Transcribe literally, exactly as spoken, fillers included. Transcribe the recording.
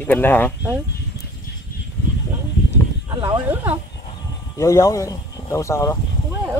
Kinh đó hả? Ừ. Anh lội ướt không? Giấu giấu đâu sao đâu. Không.